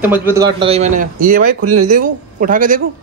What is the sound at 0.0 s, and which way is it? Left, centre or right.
A man's voice, centre.